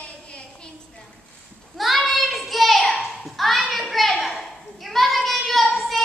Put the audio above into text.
Gaia came to them. My name is Gaia. I'm your grandmother. Your mother gave you up to save.